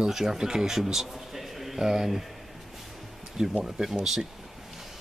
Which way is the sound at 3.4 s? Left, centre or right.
Centre.